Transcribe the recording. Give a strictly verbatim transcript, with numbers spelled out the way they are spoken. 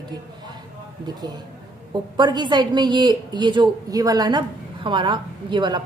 देखिए ऊपर की साइड में ये ये जो ये वाला है ना हमारा, ये वाला।